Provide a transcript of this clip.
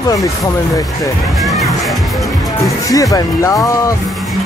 Bekommen möchte, ist hier beim Lars.